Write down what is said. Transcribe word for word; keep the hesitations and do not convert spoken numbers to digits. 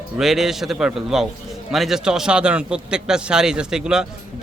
Red এর সাথে purple, wow, মানে জাস্ট অসাধারণ প্রত্যেকটা শাড়ি। জাস্ট এগুলো।